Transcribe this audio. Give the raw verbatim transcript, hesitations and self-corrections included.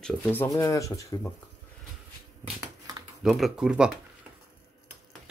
Trzeba to zamieszać chyba. Dobra, kurwa.